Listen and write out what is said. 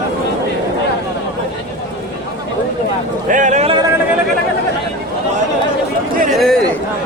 এই।